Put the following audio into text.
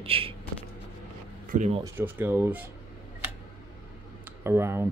Which pretty much just goes around.